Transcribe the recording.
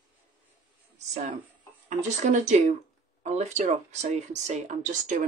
So I'm just going to do, I'll lift it up so you can see, I'm just doing